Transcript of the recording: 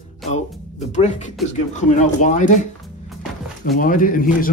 How the brick is coming out wider and wider, and here's